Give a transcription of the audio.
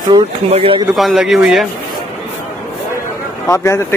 Fruit वगैरह की दुकान लगी हुई है। आप यहाँ से।